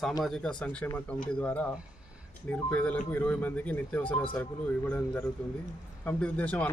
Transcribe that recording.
సామాజిక సంక్షేమ కమిటీ ద్వారా నిరుపేదలకు 20 మందికి నిత్యావసర సరుకులు ఇవ్వడం జరుగుతుంది. కమిటీ ఉద్దేశం.